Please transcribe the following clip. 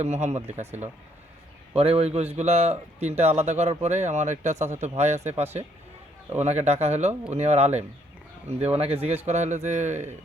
মোহাম্মদ লেখা ছিল। পরে ওই গোশগুলা তিনটা আলাদা করার পরে আমার একটা চাচাতো ভাই আছে পাশে, ওনাকে ডাকা হলো, উনি আবার আলেম। দিয়ে ওনাকে জিজ্ঞেস করা হলো যে